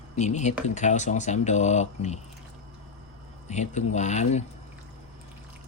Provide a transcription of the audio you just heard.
นี่มีเห็ดผึ้งขาวสองสามดอก นี่ เห็ดผึ้งหวาน